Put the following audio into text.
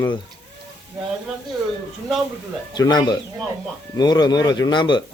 ചുണ്ണാമ്പ് 100 100 ചുണ്ണാമ്പ്.